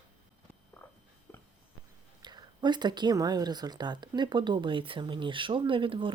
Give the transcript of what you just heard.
Ось такий маю результат. Не подобається мені шов на відворот.